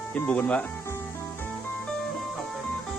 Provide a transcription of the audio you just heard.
หินบูนวะ